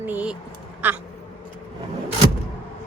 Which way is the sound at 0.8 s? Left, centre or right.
Centre.